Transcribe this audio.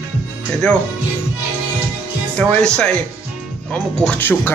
Entendeu? Então é isso aí. Vamos curtir o